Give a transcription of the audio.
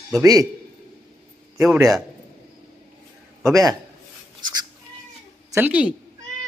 बबी, ए बबड्या, बब्या, चल की.